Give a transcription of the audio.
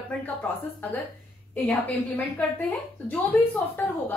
का प्रोसेस अगर यहाँ पे इंप्लीमेंट करते हैं तो जो भी सॉफ्टवेयर होगा।